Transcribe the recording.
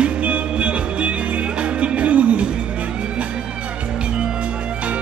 You know nothing can move me.